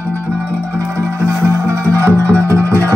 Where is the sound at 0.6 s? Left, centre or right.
Right.